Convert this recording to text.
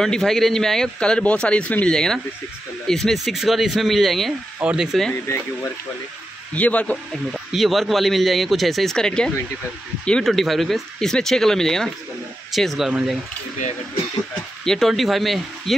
25 की रेंज में आएंगे। कलर बहुत सारे इसमें मिल जाएंगे ना, इसमें 6 कलर इसमें मिल जाएंगे। और देख सकते हैं ये वर्क वाले, ये वर्क, एक मिनट, ये वर्क वाले मिल जाएंगे कुछ ऐसे। इसका रेट क्या है? 25। ये भी 25 रुपीज़। इसमें 6 कलर मिलेंगे ना, 6 कलर मिल जाएंगे। ये 25 में, ये।